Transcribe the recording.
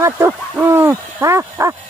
Atuh.